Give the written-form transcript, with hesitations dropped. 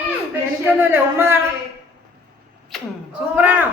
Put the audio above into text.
എനിക്കൊന്നുമില്ല, ഉമ്മ. സൂപ്പറാണോ?